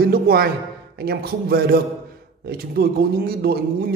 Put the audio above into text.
Bên nước ngoài anh em không về được. Đấy, chúng tôi có những cái đội ngũ.